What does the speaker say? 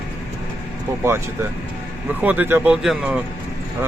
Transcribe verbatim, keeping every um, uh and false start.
Побачите. Виходить обалденно.